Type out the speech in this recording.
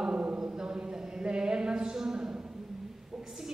Da unidade, ela é nacional. O que